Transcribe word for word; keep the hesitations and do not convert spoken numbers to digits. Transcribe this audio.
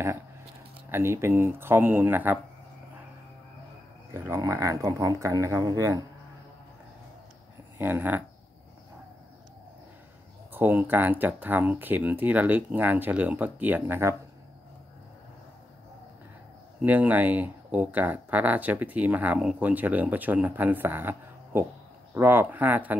ฮะ อันนี้เป็นข้อมูลนะครับ เดี๋ยวลองมาอ่านพร้อมๆกันนะครับเพื่อนๆ เนี่ยนะฮะ โครงการจัดทำเข็มที่ระลึกงานเฉลิมพระเกียรตินะครับ เนื่องในโอกาสพระราชพิธีมหามงคลเฉลิมพระชนมพรรษาหกรอบห้าธัน